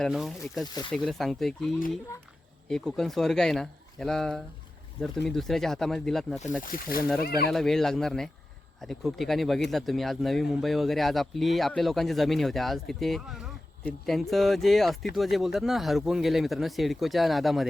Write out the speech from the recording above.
मित्रांनो, एकच प्रत्येक वेळेस सांगतोय की हे कोकण स्वर्ग आहे ना, याला जर तुम्ही दुसऱ्याच्या हातामध्ये दिलात ना, तर नक्कीच ह्याचा नरक बनायला वेळ लागणार नाही. आणि खूप ठिकाणी बघितलात तुम्ही, आज नवी मुंबई वगैरे आज आपल्या लोकांच्या जमिनी होत्या, आज तिथे ते त्यांचं जे अस्तित्व जे बोलतात ना, हरपून गेले मित्रांनो सिडकोच्या नादामध्ये.